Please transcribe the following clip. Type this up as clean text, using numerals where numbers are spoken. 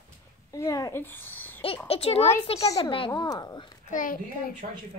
There, it's It should not stick at the bed. Small. Do you have charge if